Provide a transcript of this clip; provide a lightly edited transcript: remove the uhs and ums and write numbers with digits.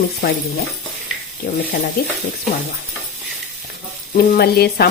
Mix ಮಾಡಿದ್ದೇನೆ. ಒಮ್ಮೆ ಚೆನ್ನಾಗಿ ಮಿಕ್ಸ್ ಮಾಡುವ. ನಿಮ್ಮಲ್ಲಿ.